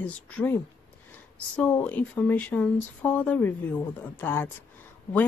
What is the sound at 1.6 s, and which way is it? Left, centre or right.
Speech, centre.